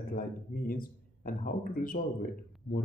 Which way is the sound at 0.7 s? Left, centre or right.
Left.